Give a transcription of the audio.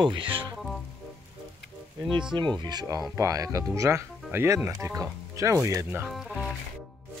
Mówisz. Nic nie mówisz. O, pa, jaka duża. A jedna tylko. Czemu jedna?